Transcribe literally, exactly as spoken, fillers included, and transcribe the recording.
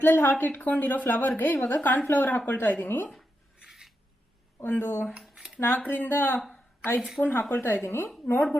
ಅಲ್ಲಿ ಹಾಕಿಟ್ಕೊಂಡಿರೋ ಫ್ಲವರ್ಗೆ ಇವಾಗ ಕಾರ್ನ್ಫ್ಲವರ್ ಹಾಕೊಳ್ತಾ ಇದ್ದೀನಿ. ಒಂದು ನಾಲ್ಕರಿಂದ ಐದು ಸ್ಪೂನ್ ಹಾಕೊಳ್ತಾ ಇದ್ದೀನಿ. ನೋಡ್ಬಿಟ್ಟು.